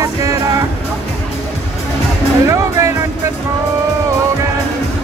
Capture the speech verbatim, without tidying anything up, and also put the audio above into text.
Gedacht. Belogen und betrogen.